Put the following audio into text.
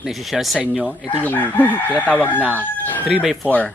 Na i-share sa inyo. Ito yung tinatawag na 3x4.